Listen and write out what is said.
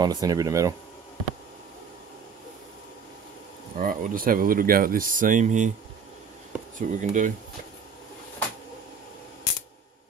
Find a thinner bit of metal. Alright, we'll just have a little go at this seam here. See what we can do.